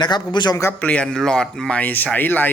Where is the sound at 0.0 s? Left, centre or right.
Left.